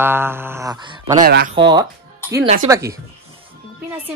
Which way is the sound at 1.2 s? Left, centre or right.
Right.